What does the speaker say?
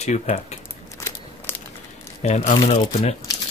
2-pack. And I'm going to open it.